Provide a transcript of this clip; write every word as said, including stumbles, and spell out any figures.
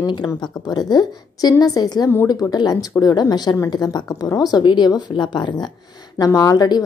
இன்றைக்கி நம்ம பார்க்க போகிறது சின்ன சைஸில் மூடி போட்ட லஞ்ச் கூடையோட மெஷர்மெண்ட்டு தான் பார்க்க போகிறோம். ஸோ வீடியோவை ஃபுல்லாக பாருங்கள். நம்ம ஆல்ரெடி